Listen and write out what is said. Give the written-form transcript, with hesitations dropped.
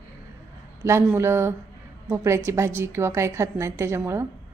लहान मुलं भोपळ्याची भाजी किंवा काही खात नाहीत, त्याच्यामुळं.